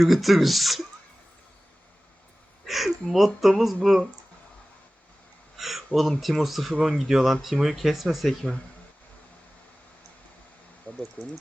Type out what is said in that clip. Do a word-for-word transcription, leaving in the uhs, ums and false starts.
Yürütürüz. Mottomuz bu. Oğlum Teemo sıfır on gidiyor lan. Teemo'yu kesmesek mi? Bakın.